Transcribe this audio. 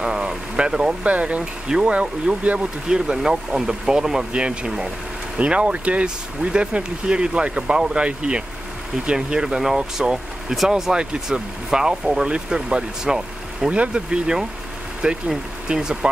bad rod bearing, you'll be able to hear the knock on the bottom of the engine mount. In our case, we definitely hear it like about right here. You can hear the knock, so it sounds like it's a valve or a lifter, but it's not. We have the video taking things apart.